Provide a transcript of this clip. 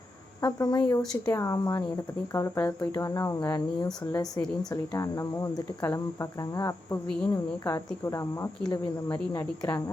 அப்புறமா யோசிச்சுக்கிட்டே ஆமாம் நீ எதை பற்றியும் கவலைப்படாத போயிட்டு வான்னு அவங்க அண்ணியும் சொல்ல சரின்னு சொல்லிட்டு அண்ணமும் வந்துட்டு கிளம்ப பார்க்குறாங்க. அப்போ வேணும்னே கார்த்திக்கோட அம்மா கீழே விழுந்த மாதிரி நடிக்கிறாங்க.